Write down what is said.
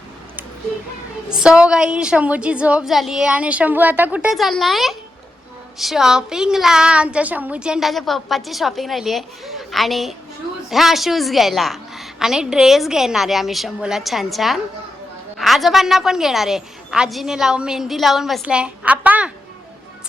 So guys, शंभूची झोप झाली आहे आणि शंभू आता कुठे चाललाय? शॉपिंगला. आमच्या शंभूची आणि त्याच्या पप्पाची शॉपिंग राहिली आहे आणि हा शूज घ्यायला आणि ड्रेस घेणार आहे आम्ही शंभूला छान छान. आजोबांना पण घेणार आहे. आजीने लावून मेहंदी लावून बसलाय. आपा.